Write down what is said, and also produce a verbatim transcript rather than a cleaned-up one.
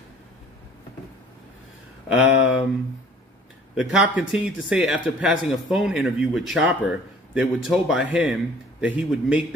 Um, the cop continued to say after passing a phone interview with Chopper, they were told by him that he would make